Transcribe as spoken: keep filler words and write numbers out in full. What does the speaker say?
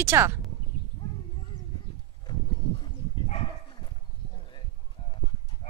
Bicha.